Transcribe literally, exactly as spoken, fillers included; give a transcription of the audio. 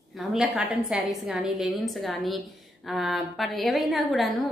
మామూలుగా కాటన్ శారీస్ కానీ లెనిన్స్ కానీ ఏవైనా కూడాను.